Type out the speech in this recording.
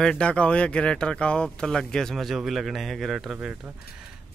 नोएडा का हो या ग्रेटर का हो, अब तो लग गए इसमें जो भी लगने हैं ग्रेटर वेटर।